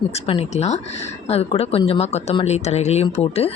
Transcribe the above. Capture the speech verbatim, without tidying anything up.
Mix பண்ணிக்கலாம். அது கூட கொஞ்சமாக கொத்தமல்லி தழைகளையும் போட்டு.